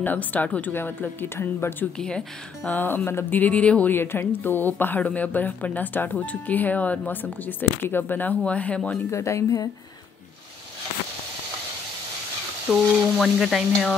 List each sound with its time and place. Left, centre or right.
0.0 s speech: left
2.0 s speech: centre
2.7 s speech: left
3.9 s speech: left
9.1 s speech: left
12.7 s sizzle: centre